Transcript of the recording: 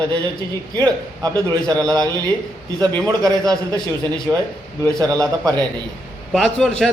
त्याची जी कीड आपल्या धुळे शहराला लागलेली, तिचा बिमोड करायचा असेल तर शिवसेनेशिवाय धुळे शहराला आता पर्याय नाही. 5 वर्षात.